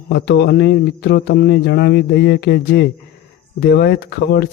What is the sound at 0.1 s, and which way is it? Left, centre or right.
Speech, left.